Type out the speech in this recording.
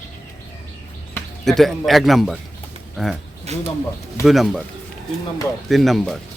এটা এক নাম্বার, হ্যাঁ। 2 নম্বর। 2 নাম্বার। 3 নম্বর। 3 নাম্বার।